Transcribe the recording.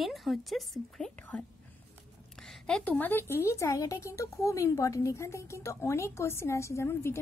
হচ্ছে সিক্রেট হয়। তাই তোমাদের এই জায়গাটা কিন্তু খুব ইম্পর্টেন্ট, এখান থেকে কিন্তু অনেক কোশ্চেন আসে, যেমন।